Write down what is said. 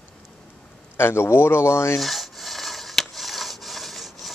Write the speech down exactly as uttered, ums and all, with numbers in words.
And the water line.